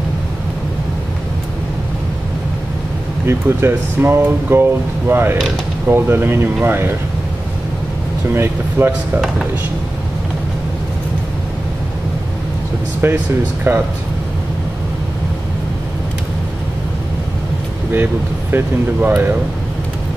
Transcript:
We put a small gold wire, gold aluminum wire, to make the flux calculation. So the spacer is cut to be able to fit in the vial.